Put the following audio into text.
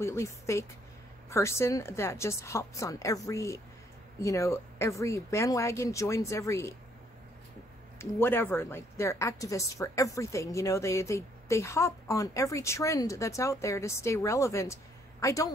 Completely fake person that just hops on every, you know, every bandwagon, joins every whatever, like they're activists for everything, you know, they hop on every trend that's out there to stay relevant. I don't